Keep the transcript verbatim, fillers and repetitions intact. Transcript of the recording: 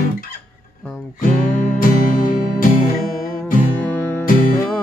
I'm gone.